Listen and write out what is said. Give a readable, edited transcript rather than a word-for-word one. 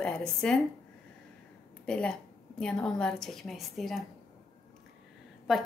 Ərisin. Belə, yəni onları çəkmək istəyirəm.